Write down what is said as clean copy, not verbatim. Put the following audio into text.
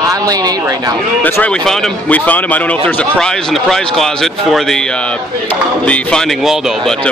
On lane 8 right now. That's right, we found him. We found him. I don't know if there's a prize in the prize closet for the Finding Waldo, but